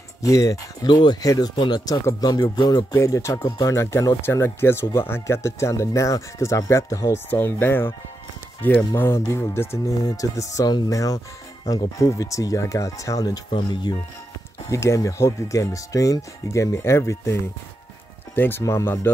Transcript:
Yeah, little haters wanna talk about me, real bed, you talk about I got no time to guess what I got the time to now, cause I rapped the whole song down. Yeah, Mom, you listening to the song now. I'm gonna prove it to you, I got talent from you. You gave me hope, you gave me strength, you gave me everything. Thanks, Mom, I love.